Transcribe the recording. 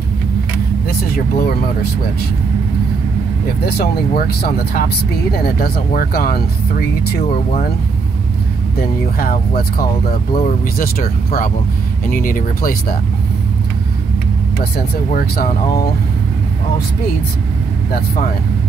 This is your blower motor switch. If this only works on the top speed and it doesn't work on 3, 2, or 1, then you have what's called a blower resistor problem and you need to replace that. But since it works on all speeds, that's fine.